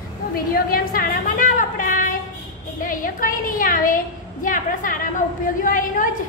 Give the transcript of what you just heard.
તો video game શાળામાં ના વપરાય, એટલે અહીંયા કંઈ નહીં આવે. જે આપણા શાળામાં ઉપયોગી હોય એનો જ.